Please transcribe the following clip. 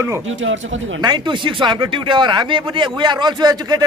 Duty our चाहिँ कति घन्टा? 9 to 6 हो हाम्रो ड्युटी our. हामी पनि we are also educated.